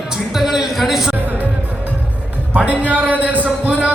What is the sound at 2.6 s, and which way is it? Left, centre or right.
Speech, right.